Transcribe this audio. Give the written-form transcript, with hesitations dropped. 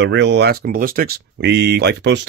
The Real Alaskan Ballistics. We like to post